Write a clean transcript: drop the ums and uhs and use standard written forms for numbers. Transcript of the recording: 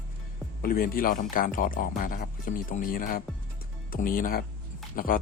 บริเวณที่เราทำการถอดออกมานะครับ ก็จะมีตรงนี้นะครับ ตรงนี้นะครับ แล้วก็